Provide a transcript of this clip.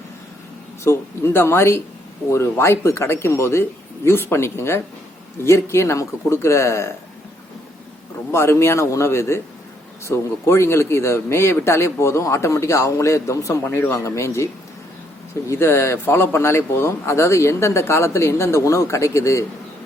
So இந்த மாதிரி ஒரு வாய்ப்பு கிடைக்கும்போது யூஸ் பண்ணிக்கோங்க. இயற்கையே நமக்கு கொடுக்குற ரொம்ப அருமையான உணவு இது. ஸோ உங்கள் கோழிங்களுக்கு இதை மேய விட்டாலே போதும், ஆட்டோமேட்டிக்காக அவங்களே துவம்சம் பண்ணிடுவாங்க மேய்ஞ்சி. ஸோ இதை ஃபாலோ பண்ணாலே போதும். அதாவது எந்தெந்த காலத்தில் எந்தெந்த உணவு கிடைக்குது.